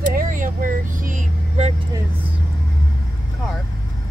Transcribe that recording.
The area where he wrecked his car.